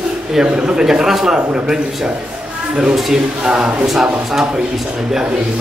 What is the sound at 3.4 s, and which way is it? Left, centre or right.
Speech, centre.